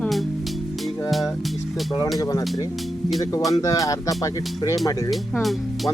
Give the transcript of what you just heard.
ಈಗ ಇಷ್ಟು ಬೆಳವಣಿಗೆ ಬಂದತ್ರಿ. ಇದಕ್ಕೆ ಒಂದು ಅರ್ಧ ಪ್ಯಾಕೆಟ್ ಸ್ಪ್ರೇ ಮಾಡೀವಿ.